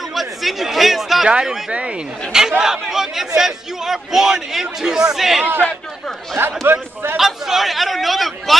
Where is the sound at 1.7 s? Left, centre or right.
Right.